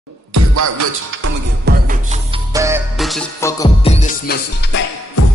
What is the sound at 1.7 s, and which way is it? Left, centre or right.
Music, right.